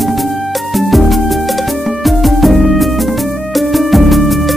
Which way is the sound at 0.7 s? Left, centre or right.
Centre.